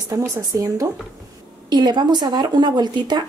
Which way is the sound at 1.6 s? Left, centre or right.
Right.